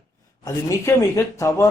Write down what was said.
அது மிக மிக தவறு.